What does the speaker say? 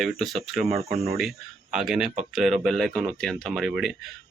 ದಯವಿಟ್ಟು ಸಬ್ಸ್ಕ್ರೈಬ್ ಮಾಡ್ಕೊಂಡು ನೋಡಿ. ಹಾಗೆಯೇ ಪಕ್ಕದಲ್ಲಿರೋ ಬೆಲ್ಲೈಕಾನ್ ಒತ್ತಿ ಅಂತ ಮರಿಬೇಡಿ.